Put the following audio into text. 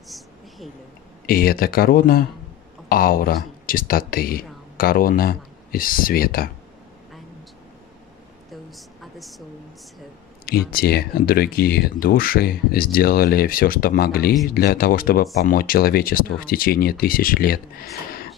И эта корона – аура чистоты, корона из света. И те другие души сделали все, что могли для того, чтобы помочь человечеству в течение тысяч лет.